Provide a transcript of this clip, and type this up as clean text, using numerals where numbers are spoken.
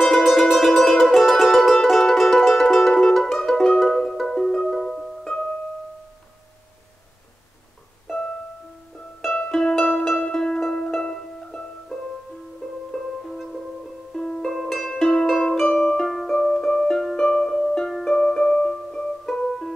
(no speech)